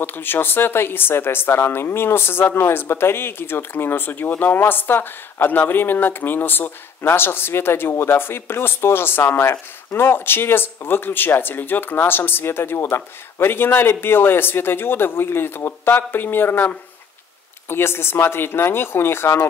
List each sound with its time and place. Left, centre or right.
0.0 s speech: left